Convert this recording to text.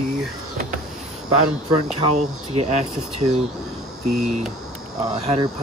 The bottom front cowl to get access to the header pipe.